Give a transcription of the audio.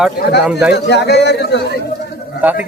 দাম দেয়। তাতে।